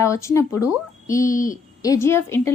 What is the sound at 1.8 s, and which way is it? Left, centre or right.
Speech, centre.